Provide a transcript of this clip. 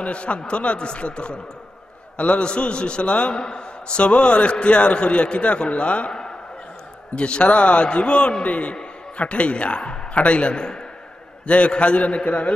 সান্ত্বনা দিছলা তখন। আল্লার রসুল সাল্লাল্লাহু আলাইহি ওয়াসাল্লাম সবর এখতিয়ার করিয়া কিতা করলা যে সারা জীবনরে কাটাইলা, কাটাইলা না। যাই হোক, হাজিরানে কেরাম।